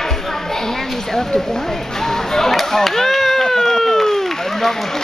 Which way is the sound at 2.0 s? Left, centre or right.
Centre.